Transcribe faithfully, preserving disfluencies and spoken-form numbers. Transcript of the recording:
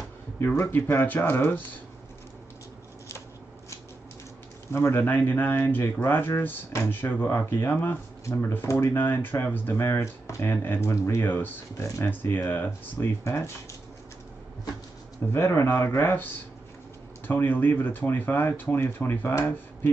Your rookie patch autos. Number to ninety-nine, Jake Rogers and Shogo Akiyama. Number to forty-nine, Travis Demeritte and Edwin Rios. With that nasty uh, sleeve patch. The veteran autographs. Tony Oliva to twenty-five, twenty of twenty-five. Pete